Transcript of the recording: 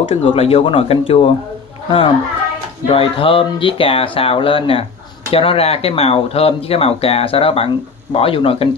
Trứng ngược là vô cái nồi canh chua, thấy không? Rồi thơm với cà xào lên nè, cho nó ra cái màu thơm với cái màu cà, sau đó bạn bỏ vô nồi canh.